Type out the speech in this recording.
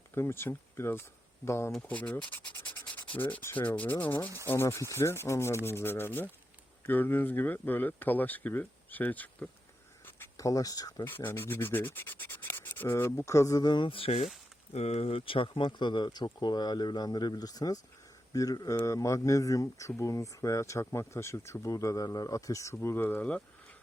Yaptığım için biraz dağınık oluyor ve şey oluyor ama ana fikri anladınız herhalde. Gördüğünüz gibi böyle talaş gibi şey çıktı. Talaş çıktı yani gibi değil. Bu kazıdığınız şeyi çakmakla da çok kolay alevlendirebilirsiniz. Bir magnezyum çubuğunuz veya çakmak taşı çubuğu da derler, ateş çubuğu da derler.